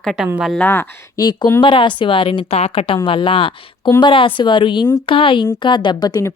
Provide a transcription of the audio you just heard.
తాకటం వల్ల, ఈ కుంభరాశి వారిని తాకటం వల్ల కుంభరాశి వారు ఇంకా ఇంకా దెబ్బతిని.